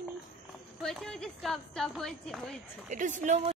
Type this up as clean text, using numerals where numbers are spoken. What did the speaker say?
হয়েছে হয়েছে, stop stop, হয়েছে হয়েছে। একটু স্লো।